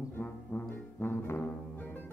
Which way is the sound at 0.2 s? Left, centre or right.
Left.